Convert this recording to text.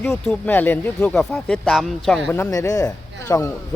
YouTube แม่เล่น YouTube ก็ฝากติดตามช่องเพิ่นนำแหน่เด้อช่อง